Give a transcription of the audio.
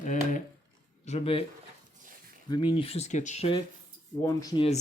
Żeby wymienić wszystkie trzy, łącznie.